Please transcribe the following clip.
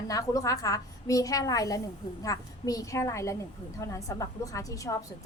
นะคุณลูกค้าคะมีแค่ลายละ1ผืนค่ะ มีแค่ลายละ1ผืนเท่านั้นสำหรับคุณลูกค้าที่ชอบสนใจ